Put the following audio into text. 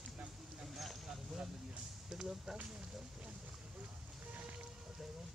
ទឹកលំតាមទៅអត់ទេ។